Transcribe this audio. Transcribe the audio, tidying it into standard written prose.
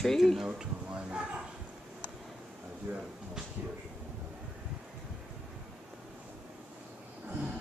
Make a note to remind me. I do have a mosquito.